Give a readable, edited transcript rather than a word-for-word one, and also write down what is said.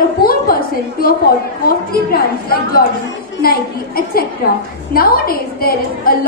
A poor person to afford costly brands like Jordan, Nike, etc. Nowadays, there is a